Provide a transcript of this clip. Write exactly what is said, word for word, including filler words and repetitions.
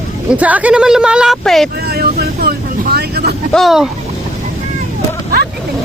Sa akin naman lumalapit. Ay, ayaw sa'yo to. Salbahe ka na. Oh.